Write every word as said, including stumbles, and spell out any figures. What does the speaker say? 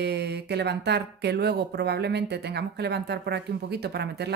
que levantar, que luego probablemente tengamos que levantar por aquí un poquito para meter la